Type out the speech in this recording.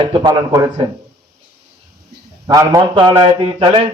দায়িত্ব পালন করেছেন। তার মন্ত্রণালয়ে তিনি চ্যালেঞ্জ।